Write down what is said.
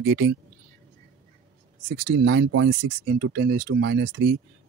Getting 69.6 into 10 raised to minus 3.